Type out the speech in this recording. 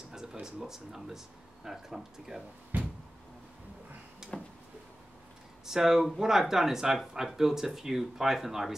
as opposed to lots of numbers clumped together. So what I've done is I've built a few Python libraries.